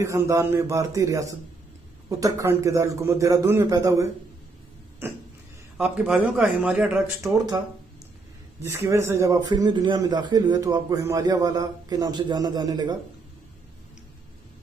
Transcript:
ख़ानदान में भारतीय रियासत उत्तराखंड के दारुल हुकूमत देहरादून में पैदा हुए। आपके भाइयों का हिमालय ड्रग स्टोर था, जिसकी वजह से जब आप फिल्मी दुनिया में दाखिल हुए तो आपको हिमालय वाला के नाम से जाना जाने लगा।